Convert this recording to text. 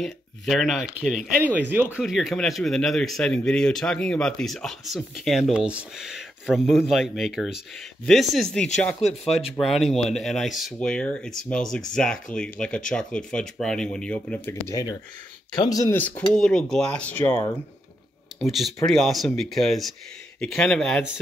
They're not kidding. Anyways, the old Coot here coming at you with another exciting video talking about these awesome candles from Moonlight Makers. This is the chocolate fudge brownie one, and I swear it smells exactly like a chocolate fudge brownie when you open up the container. Comes in this cool little glass jar, which is pretty awesome because it kind of adds to